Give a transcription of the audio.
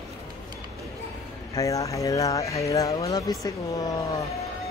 係啦係啦係啦，我粒必識喎。